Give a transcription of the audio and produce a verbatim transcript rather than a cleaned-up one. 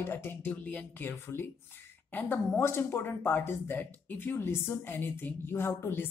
Attentively and carefully. And the most important part is that if you listen anything, you have to listen.